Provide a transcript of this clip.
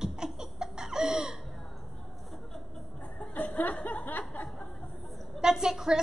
That's it, Chris.